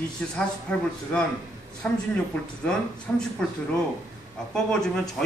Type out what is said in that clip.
DC 48V든 36V든 30V로 뽑아주면 저희.